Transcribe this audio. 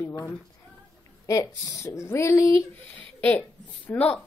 One. It's not.